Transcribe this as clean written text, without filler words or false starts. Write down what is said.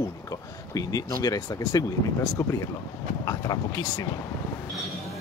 Unico, quindi non vi resta che seguirmi per scoprirlo. A tra pochissimo!